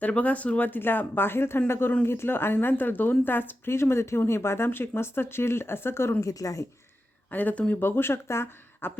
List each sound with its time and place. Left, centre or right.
0.0 s speech: left
6.2 s a woman's voice: left
7.3 s speech: left